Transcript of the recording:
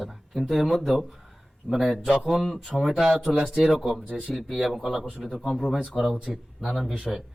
না। কিন্তু এর মধ্যেও মানে যখন সময়টা চলে আসছে এরকম যে শিল্পী এবং কলাকুশলীদের কম্প্রোমাইজ করা উচিত নানান বিষয়ে।